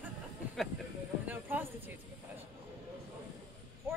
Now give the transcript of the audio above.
No prostitute's professional.